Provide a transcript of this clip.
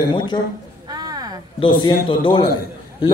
Mucho, $200.